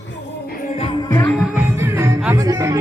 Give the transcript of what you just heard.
આ બધા.